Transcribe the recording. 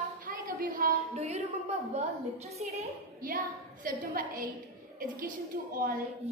Hi Kabiha. Do you remember World Literacy Day? Yeah, September 8th. Education to all.